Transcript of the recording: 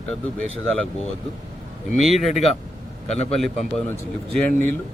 పెట్టద్దు, భేషజాలకు పోవద్దు. ఇమీడియట్గా కన్నెపల్లి పంప నుంచి లిఫ్ట్ చేయండి నీళ్లు.